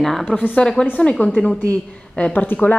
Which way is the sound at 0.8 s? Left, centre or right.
Centre.